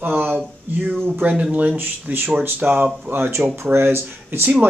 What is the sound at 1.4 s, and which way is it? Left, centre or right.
Speech, right.